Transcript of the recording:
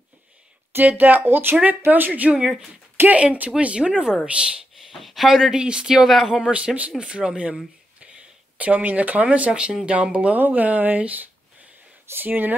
Did that alternate Bowser Jr. get into his universe? How did he steal that Homer Simpson from him? Tell me in the comment section down below, guys. See you in the next.